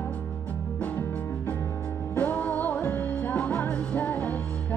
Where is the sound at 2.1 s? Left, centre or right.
Left.